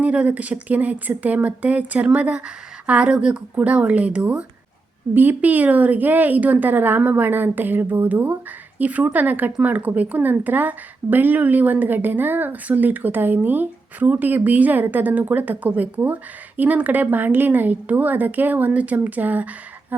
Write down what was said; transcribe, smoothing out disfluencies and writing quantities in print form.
ನಿರೋಧಕ ಶಕ್ತಿಯನ್ನು ಹೆಚ್ಚಿಸುತ್ತೆ ಮತ್ತು ಚರ್ಮದ ಆರೋಗ್ಯಕ್ಕೂ ಕೂಡ ಒಳ್ಳೆಯದು. BP ಇರೋರಿಗೆ ಇದು ಒಂಥರ ರಾಮಬಾಣ ಅಂತ ಹೇಳ್ಬೋದು. ಈ ಫ್ರೂಟನ್ನು ಕಟ್ ಮಾಡ್ಕೋಬೇಕು. ನಂತರ ಬೆಳ್ಳುಳ್ಳಿ ಒಂದು ಗಡ್ಡೆನ ಸುಲಿದಿಟ್ಕೋತಾ ಇದ್ದೀನಿ. ಫ್ರೂಟಿಗೆ ಬೀಜ ಇರುತ್ತೆ, ಅದನ್ನು ಕೂಡ ತಕ್ಕೋಬೇಕು. ಇನ್ನೊಂದು ಕಡೆ ಬಾಣಲಿನ ಇಟ್ಟು ಅದಕ್ಕೆ ಒಂದು ಚಮಚ.